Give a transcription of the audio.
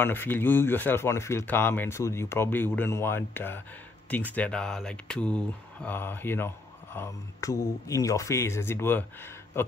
To feel, you yourself want to feel calm and soothed, you probably wouldn't want things that are like too, too in your face, as it were.